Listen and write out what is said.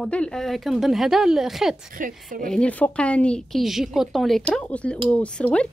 موديل كنظن هذا الخيط، يعني الفوقاني كيجي coton lycra والسروال.